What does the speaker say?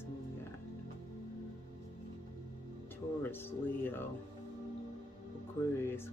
So we got Taurus, Leo, Aquarius.